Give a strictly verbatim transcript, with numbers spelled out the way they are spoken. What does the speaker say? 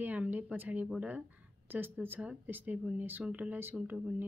हामीले पछाडिबाट जस्तो छ त्यस्तै बुन्ने, सुल्टोलाई सुल्टो बुन्ने।